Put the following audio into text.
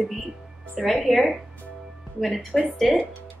So right here, I'm going to twist it.